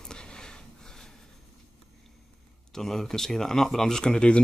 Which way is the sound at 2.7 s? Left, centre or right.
Centre.